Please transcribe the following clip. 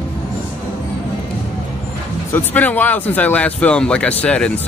So it's been a while since I last filmed, like I said, and